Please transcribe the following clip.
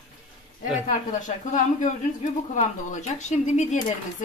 Evet arkadaşlar, kıvamı gördüğünüz gibi bu kıvamda olacak. Şimdi midyelerimizi